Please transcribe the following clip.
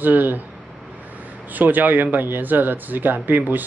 是塑胶原本颜色的质感，并不是。